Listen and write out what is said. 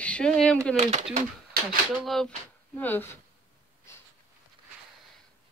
Sure am gonna do. I still love Nerf.